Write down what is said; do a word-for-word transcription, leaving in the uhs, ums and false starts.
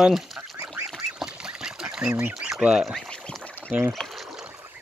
Mm, but they're.